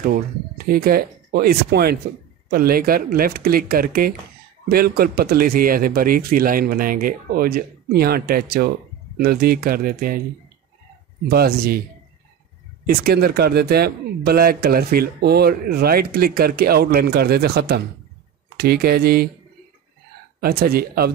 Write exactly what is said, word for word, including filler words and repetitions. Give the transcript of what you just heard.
Tool, ठीक है, और इस पॉइंट पर लेकर लेफ़्ट क्लिक करके बिल्कुल पतली सी ऐसे बारीक सी लाइन बनाएंगे और यहाँ टच हो नज़दीक कर देते हैं जी। बस जी, इसके अंदर कर देते हैं black colour fill और राइट क्लिक करके आउटलाइन कर देते हैं, ख़त्म। ठीक है जी। अच्छा जी, अब।